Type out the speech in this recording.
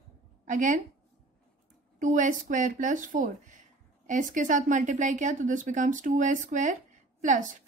Again 2s square plus 4, s के साथ multiply किया तो this becomes 2s square plus.